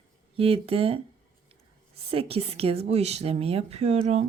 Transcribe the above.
7, 8 kez bu işlemi yapıyorum.